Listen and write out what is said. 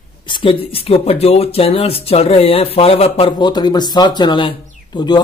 इसके ऊपर जो चैनल्स चल रहे हैं फॉरएवर पर वो तकरीबन 7 चैनल हैं। तो जो।